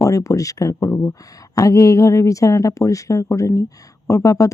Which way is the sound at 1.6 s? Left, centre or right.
Left.